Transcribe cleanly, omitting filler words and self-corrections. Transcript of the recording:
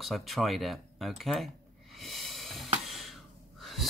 I've tried it, okay?